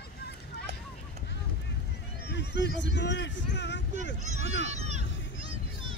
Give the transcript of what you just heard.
Defense, Anna.